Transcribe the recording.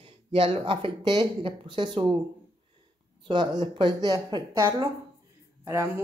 Ya lo afeité, le puse su después de afeitarlo, ahora.